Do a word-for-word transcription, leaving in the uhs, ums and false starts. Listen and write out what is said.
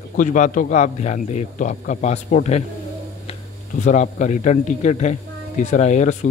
कुछ बातों का आप ध्यान दें। एक तो आपका पासपोर्ट है, दूसरा आपका रिटर्न टिकट है, तीसरा एयर।